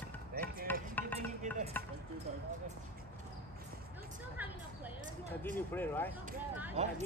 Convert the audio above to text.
Thank you. Thank you, Peter. Thank you. You still have enough players. You continue play, right? Huh?